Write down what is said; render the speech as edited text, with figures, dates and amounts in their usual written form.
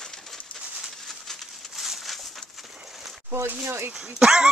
Well, you know, it.